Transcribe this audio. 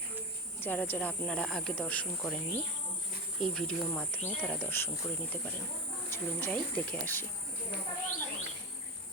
যারা যারা আপনারা আগে দর্শন করেননি, এই ভিডিওর মাধ্যমে তারা দর্শন করে নিতে পারেন। চলুন যাই, দেখে আসি।